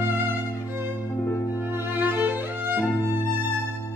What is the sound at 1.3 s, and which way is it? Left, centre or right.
Music, left.